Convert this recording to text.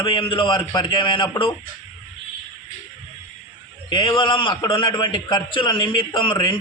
88లో వారికి పరిచయమైనప్పుడు కేవలం అక్కడ ఉన్నటువంటి ఖర్చుల నిమిత్తం 2